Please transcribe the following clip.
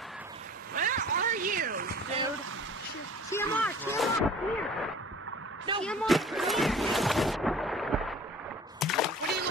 Where are you, dude? TMR, TMR, come here. No. TMR, come here. What are you